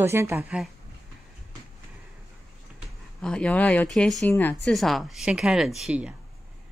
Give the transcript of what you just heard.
我先打开。啊，有了，有贴心了，至少先开冷气呀。